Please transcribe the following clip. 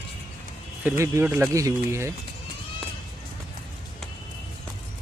फिर भी भीड़ लगी ही हुई है।